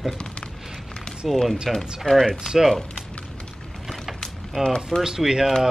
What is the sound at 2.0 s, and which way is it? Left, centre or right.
Speech, centre.